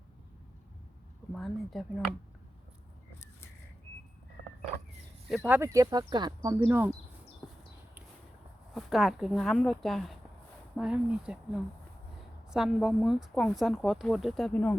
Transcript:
ประมาณนี้จ้ะพี่น้อง เดี๋ยวพาไปเก็บผักกาดพร้อมพี่น้อง ผักกาดก็งามแล้วจ้ะ มาทางนี้จ้ะพี่น้อง สั่นบ่ มือกล้องสั่น ขอโทษด้วยจ้ะพี่น้อง